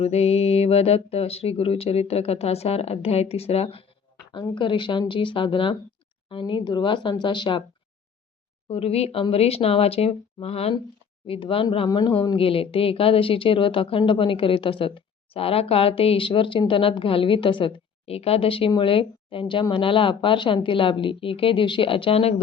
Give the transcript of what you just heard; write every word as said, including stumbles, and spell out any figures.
गुरुदेव दत्त. श्री गुरुचरित्र कथासार अध्याय तिसरा. अंकरिषांची साधना आणि दुर्वासांचा शाप. पूर्वी अंबरीश नावाचे महान विद्वान ब्राह्मण होऊन गेले. ते एकादशीचे व्रत अखंडपणे करीत असत. सारा काळ ते ईश्वरचिंतनात घालवीत असत. एकादशीमुळे त्यांच्या मनाला अपार शांती लाभली. एके दिवशी अचानक.